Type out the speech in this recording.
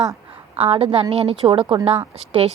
ఆడదాన్ని అని చూడకుండా స్టేషన్.